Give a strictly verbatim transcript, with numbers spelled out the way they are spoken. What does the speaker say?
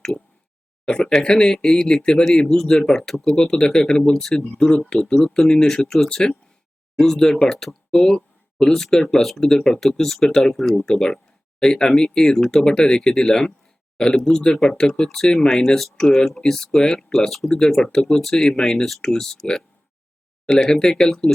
Two. তারপর এখানে এই লিখতে পারি, এই ভুজদ্বয়ের পার্থক্য কত? দেখো, এখানে বলছে দূরত্ব, দূরত্ব নির্ণয় সূত্র হচ্ছে ভুজদ্বয়ের পার্থক্য whole square plus কোটিদ্বয়ের পার্থক্য স্কোয়ার, তার উপরে রুট ওভার। তাই আমি এই রুট ওভারটা রেখে দিলাম। তাহলে ভুজদ্বয়ের পার্থক্য হচ্ছে minus twelve square plus কোটিদ্বয়ের পার্থক্য হচ্ছে এই minus two square. তাহলে এখান থেকে ক্যালকুলেশন।